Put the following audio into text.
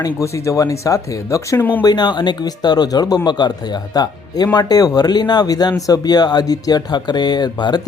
પાણી ઘૂસી જવાની સાથે દક્ષિણ મુંબઈના અનેક વિસ્તારો જળબંબાકાર થયા હતા. એ માટે વરલીના વિધાનસભ્ય આદિત્ય ઠાકરે ભારતીય